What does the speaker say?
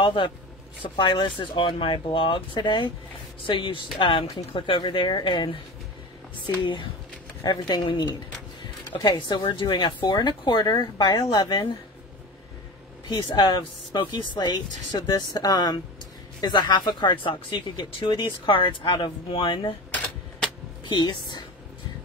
All the supply list is on my blog today, so you can click over there and see everything we need. Okay, so we're doing a 4 1/4 by 11 piece of smoky slate. So this is a half a cardstock, so you could get two of these cards out of one piece.